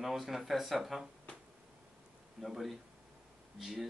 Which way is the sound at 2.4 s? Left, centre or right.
Centre.